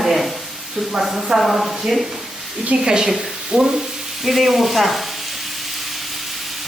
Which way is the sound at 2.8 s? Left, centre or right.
Centre.